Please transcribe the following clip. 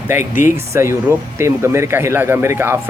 Daigdig sa Europe, Timog Amerika, Hilagang Amerika, Africa.